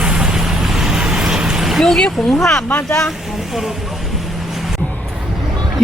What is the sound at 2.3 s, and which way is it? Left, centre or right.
Speech, centre.